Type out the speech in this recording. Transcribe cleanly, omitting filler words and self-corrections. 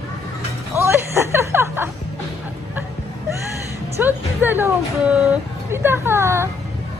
Oy. Çok güzel oldu. Bir daha.